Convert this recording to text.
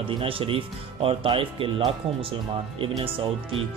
Medina शरीफ और Taif के लाखों मुसलमान इब्न सऊद की।